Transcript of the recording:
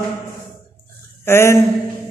N.